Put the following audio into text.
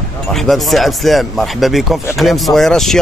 مرحبا بالسي عبد السلام، مرحبا بكم في إقليم الصويره.